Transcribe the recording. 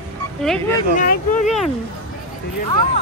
Liquid nitrogen.